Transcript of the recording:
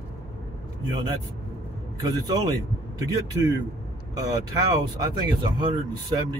You know, and that's because it's only, to get to Taos, I think it's 170